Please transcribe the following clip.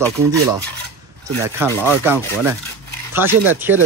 到工地了，正在看老二干活呢。他现在贴的。